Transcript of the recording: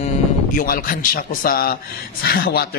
Yung alkansya ko sa water.